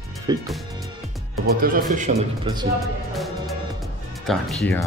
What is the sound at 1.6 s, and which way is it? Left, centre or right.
A man's voice, right.